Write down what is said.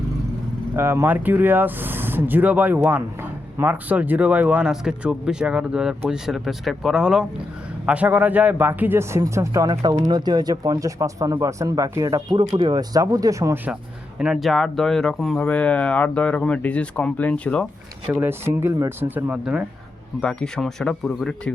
Mercurius 0/1, Merc Sol 0/1 আজকে 24/11/2025 সালে prescribe করা হলো। আশা করা যায় বাকি যে সিমটমসটা অনেকটা উন্নতি হয়েছে, 50-55%, বাকি এটা পুরোপুরি হয়েছে। যাবতীয় সমস্যা, এনার যে 8-10 রকমভাবে 8-10 রকমের ডিজিজ কমপ্লেন ছিল, সেগুলো সিঙ্গেল মেডিসিনসের মাধ্যমে বাকি সমস্যাটা পুরোপুরি ঠিক।